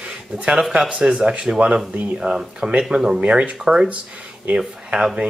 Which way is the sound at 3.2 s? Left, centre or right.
Right.